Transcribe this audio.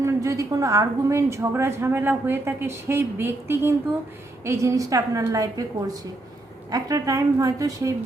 যদি কোনো আর্গুমেন্ট, ঝগড়া ঝামেলা হয়ে থাকে, সেই ব্যক্তি কিন্তু এই জিনিসটা আপনার লাইফে করছে। একটা টাইম হয়তো সেই।